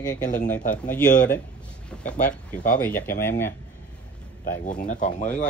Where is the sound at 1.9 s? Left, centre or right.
Centre.